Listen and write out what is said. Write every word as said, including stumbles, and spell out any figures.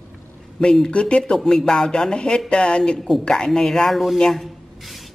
Mình cứ tiếp tục mình bào cho nó hết những củ cải này ra luôn nha.